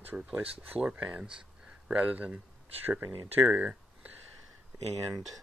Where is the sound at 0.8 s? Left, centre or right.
Right.